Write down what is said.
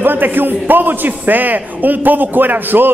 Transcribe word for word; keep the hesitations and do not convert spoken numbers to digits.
Levanta aqui um povo de fé, um povo corajoso.